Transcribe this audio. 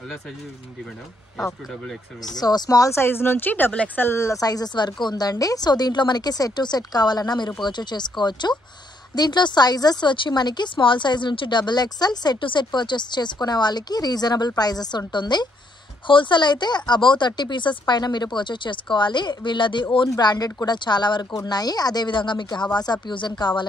ಎಲ್ಲ సైజు ఉంది madam, S to XXL. So small size నుంచి XXL sizes వరకు ఉందండి. సో దీంట్లో మనకి set to set కావాలన్నా మీరు పర్చేస్ చేసుకోవచ్చు. దీంట్లో సైజెస్ వచ్చి మనకి స్మాల్ సైజ్ నుంచి XXL, set to set purchase చేసుకునే వాళ్ళకి రీజనబుల్ ప్రైజెస్ ఉంటుంది. హోల్సేల్ అయితే అబౌవ్ 30 పీసెస్ పైన మీరు పర్చేస్ చేసుకోవాలి. వీళ్ళది ఓన్ బ్రాండెడ్ కూడా చాలా వరకు ఉన్నాయి. అదేవిధంగా మీకు హవాసా ప్యూజన్ కావాలన్నా.